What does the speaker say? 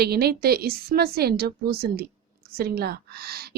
இணைத்து இஸ்மஸ் என்ற பூசந்தி. சரிங்களா?